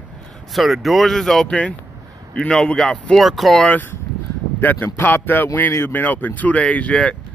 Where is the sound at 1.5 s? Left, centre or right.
Left.